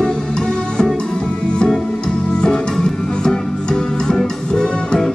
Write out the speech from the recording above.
(no speech)